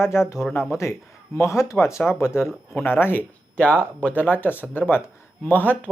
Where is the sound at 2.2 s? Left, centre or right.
Left.